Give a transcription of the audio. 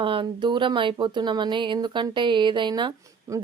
దూరం అయిపోతున్నామని. ఎందుకంటే ఏదైనా.